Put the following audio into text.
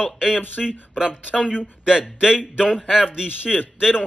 AMC, but I'm telling you that they don't have these shares. They don't.